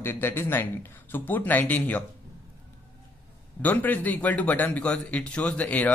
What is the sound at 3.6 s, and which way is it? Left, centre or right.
A man's voice, left.